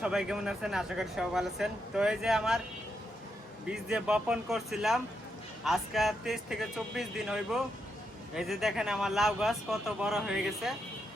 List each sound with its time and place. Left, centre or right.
0.0 s speech: centre
3.7 s speech: centre